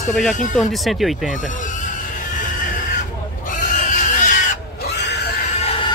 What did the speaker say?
Eu vejo aqui em torno de 180.